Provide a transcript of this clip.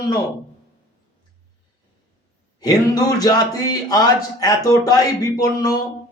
হিন্দু জাতি আজ এতটাই বিপন্ন।